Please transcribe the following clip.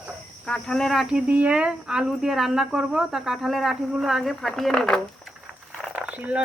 কাঁঠালের আঠি দিয়ে আলু দিয়ে রান্না করব। তা কাঁঠালের আঠিগুলো আগে ফাটিয়ে নেব। শিলনোড়া।